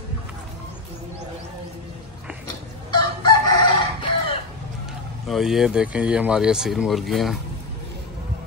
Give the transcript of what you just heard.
और ये देखें, ये हमारी असील मुर्गियाँ।